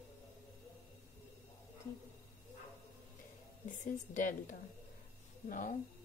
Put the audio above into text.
This is delta. Now